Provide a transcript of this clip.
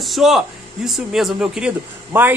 Isso mesmo, meu querido. Mais